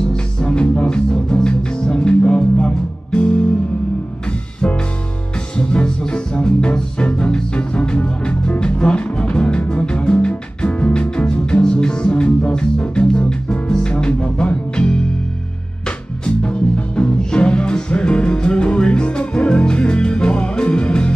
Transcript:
Samba, só danço samba, vai. Só danço samba, só danço samba, vai, vai, vai, vai. Só danço samba, só danço samba, vai. Já dancei twist até demais.